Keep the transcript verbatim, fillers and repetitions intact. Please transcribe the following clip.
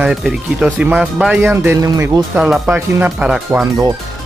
De Periquitos y más. Vayan, denle un me gusta a la página para cuando